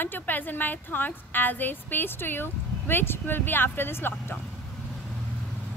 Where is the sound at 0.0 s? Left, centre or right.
Left.